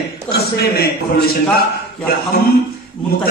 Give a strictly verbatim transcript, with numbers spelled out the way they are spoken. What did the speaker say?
कस्बे में फाउंडेशन का, कि हम।